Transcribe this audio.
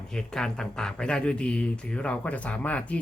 เหตุการณ์ต่างๆ ไปได้ด้วยดี หรือเราก็จะสามารถที่